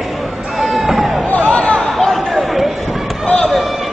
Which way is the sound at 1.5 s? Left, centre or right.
Left.